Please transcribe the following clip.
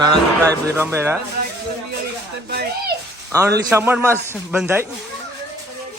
નાના છોકરા બી રમેલા. ઓનલી સમરમાં જ બંધાય.